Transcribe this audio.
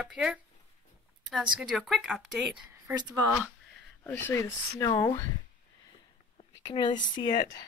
Up here, I'm just going to do a quick update. First of all, I'll just show you the snow. If you can really see it.